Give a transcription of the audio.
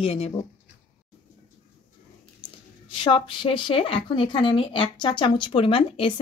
নেব। সব শেষে এখন এখানে আমি 1 চা চামচ পরিমাণ।